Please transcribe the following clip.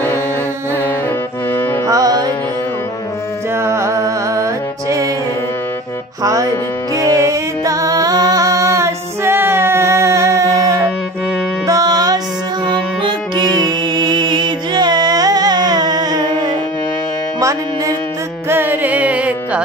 हर जाचे हर के दास दास हम कीजै। मन नृत करे।